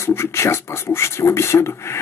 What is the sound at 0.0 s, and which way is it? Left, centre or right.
Speech, left.